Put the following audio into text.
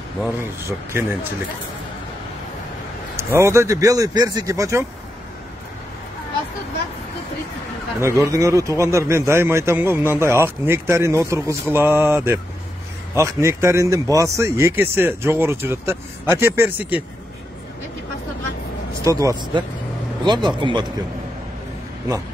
Бар жок кененчилик. А вот эти белые персики почем? По 120, 130. Мына көрдүңөрбү, туугандар, мен дайыма айтам го, мынандай ак нектарин отургузгула деп. Ак нектариндин баасы эки эсе жогору жүрөт да. А те персики? Эти по 120. 120, да? Булар да кымбат экен. Мына.